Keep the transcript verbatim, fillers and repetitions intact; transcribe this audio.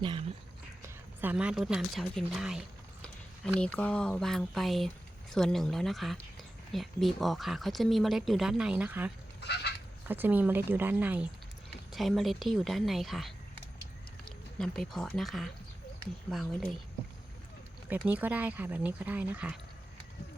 น้ำ สามารถรดน้ำเช้าเย็นได้ อันนี้ก็วางไปส่วนหนึ่งแล้วนะคะ เนี่ยบีบออกค่ะ เขาจะมีเมล็ดอยู่ด้านในนะคะ เขาจะมีเมล็ดอยู่ด้านใน ใช้เมล็ดที่อยู่ด้านในค่ะ นำไปเพาะนะคะ วางไว้เลย แบบนี้ก็ได้ค่ะ แบบนี้ก็ได้นะคะ